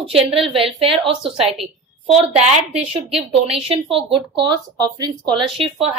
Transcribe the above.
General welfare of society. For that, they should give donation for good cause, offering scholarship for